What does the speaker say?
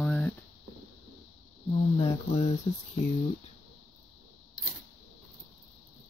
It. Little necklace. It's cute.